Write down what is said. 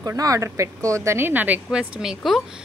Order పెట్టుకోవద్దని నా request మీకు.